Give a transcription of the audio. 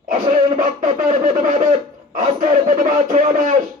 অশ্লীল বক্তব্যের প্রতিবাদে আজকের প্রতিবাদ সমাবেশ।